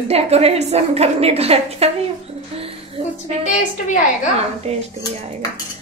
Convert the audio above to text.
Decoration करने का है क्या ये? कुछ भी टेस्ट भी आएगा। हाँ टेस्ट भी आएगा।